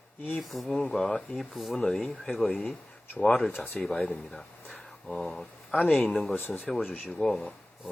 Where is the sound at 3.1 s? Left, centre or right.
Left.